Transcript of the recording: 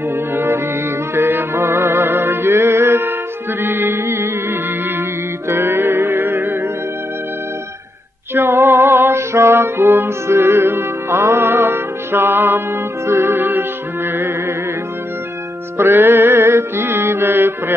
Cuvinte măiestrite. Ce-așa cum sunt, așa-mi țâșnesc spre tine prea.